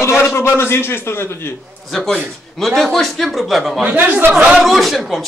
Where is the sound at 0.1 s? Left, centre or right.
Left.